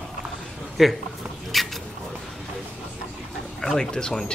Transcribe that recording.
Here. I like this one.